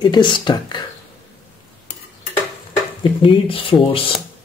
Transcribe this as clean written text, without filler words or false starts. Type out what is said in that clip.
It is stuck. It needs force.